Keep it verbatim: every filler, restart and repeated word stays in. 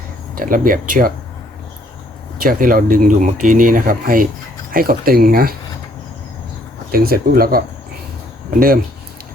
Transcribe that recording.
จัดระเบียบเชือก เชือกที่เราดึงอยู่เมื่อกี้นี้นะครับ ให้ให้เขาตึงนะ ตึงเสร็จปุ๊บแล้วก็ เหมือนเดิม